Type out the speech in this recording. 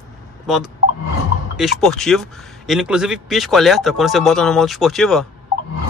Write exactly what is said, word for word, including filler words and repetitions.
Modo esportivo. Ele inclusive pisca o alerta quando você bota no modo esportivo, ó.